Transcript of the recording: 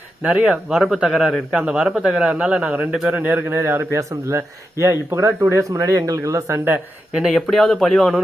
நிறைய வரப்பு தகராறு இருக்குது. அந்த வரப்பு தகராறுனால நாங்கள் ரெண்டு பேரும் நேருக்கு நேர் யாரும் பேசுனதில்லை. ஏன் இப்போ கூட 2 டேஸ் முன்னாடி எங்களுக்கு எல்லாம் சண்டை. என்னை எப்படியாவது பழிவாங்கணும்னு.